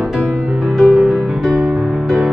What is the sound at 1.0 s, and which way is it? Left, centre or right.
Music, centre.